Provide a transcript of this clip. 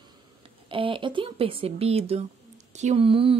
Eu tenho percebido que o mundo